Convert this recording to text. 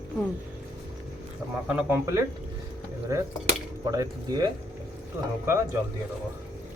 সব মাখানো কমপ্লিট। এবারে কড়াইতে দিয়ে একটু হালকা জল দিয়ে দেবো।